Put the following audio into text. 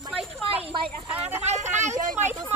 ថ្មីថ្មី បែកអាក្តៅក្តៅថ្មី។